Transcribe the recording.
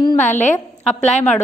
ಮೇಲೆ ಅಪ್ಲೈ ಮಾಡೋದು.